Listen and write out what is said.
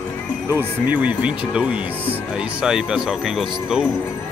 2022. É isso aí, pessoal. Quem gostou,